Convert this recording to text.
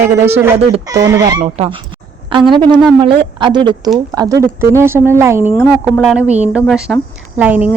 ഏകദേശം ഉള്ളത് എടുത്തോ എന്ന് പറഞ്ഞു കേട്ടോ. അങ്ങനെ പിന്നെ നമ്മൾ അതെടുത്തു. അതെടുത്തതിന് ശേഷം ലൈനിങ് നോക്കുമ്പോഴാണ് വീണ്ടും പ്രശ്നം. ലൈനിങ്.